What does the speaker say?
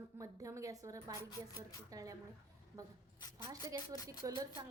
मध्यम गॅसवर, बारीक गॅसवरती तळल्यामुळे बघा, फास्ट गॅसवरती कलर चांगला.